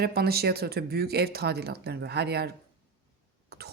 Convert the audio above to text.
Hep bana şey hatırlatıyor. Büyük ev tadilatları, böyle her yer.